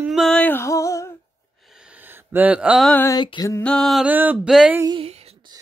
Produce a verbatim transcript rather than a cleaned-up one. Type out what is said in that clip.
My heart that I cannot abate.